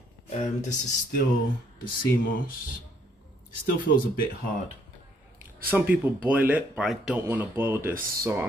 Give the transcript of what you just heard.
This is still the sea moss. Still feels a bit hard. Some people boil it, but I don't want to boil this, so